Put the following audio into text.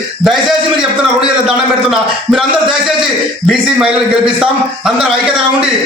దయచేసి మీరు చెప్తున్నా, 2 ఏళ్ళ దండం పెడుతున్నా, మీరు అందరూ దయచేసి బీసీ మహిళలు గెలిపిస్తాం. అందరం ఐక్యతగా ఉండి.